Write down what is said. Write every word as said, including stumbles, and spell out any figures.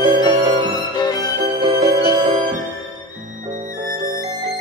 (no speech)